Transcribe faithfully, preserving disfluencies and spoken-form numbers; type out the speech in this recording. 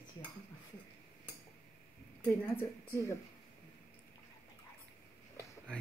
对，拿走记着。